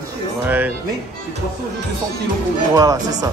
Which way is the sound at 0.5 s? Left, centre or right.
Centre.